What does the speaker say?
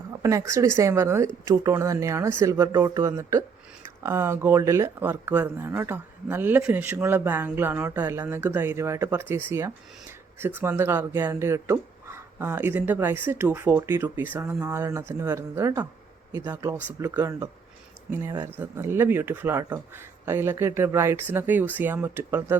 അപ്പോൾ next design വരുന്നത് to tone തന്നെയാണ്. സിൽവർ ഡോട്ട് വന്നിട്ട് ഗോൾഡിൽ വർക്ക് വരുന്നതാണ് കേട്ടോ. നല്ല ഫിനിഷിങ്ങുള്ള ബാങ്കിളാണ് കേട്ടോ എല്ലാം. നിങ്ങൾക്ക് ധൈര്യമായിട്ട് പർച്ചേസ് ചെയ്യാം. 6 month colour guarantee കിട്ടും. ഇതിന്റെ പ്രൈസ് 240 റുപ്പീസാണ് നാലെണ്ണത്തിന് വരുന്നത് കേട്ടോ. ഇതാ ക്ലോസപ്പ് ലുക്ക് കണ്ടോ, ഇങ്ങനെയാണ് വരുന്നത്. നല്ല ബ്യൂട്ടിഫുൾ ആട്ടോ. കയ്യിലൊക്കെ ഇട്ട് ബ്രൈഡ്സിനൊക്കെ യൂസ് ചെയ്യാൻ പറ്റും. ഇപ്പോഴത്തെ.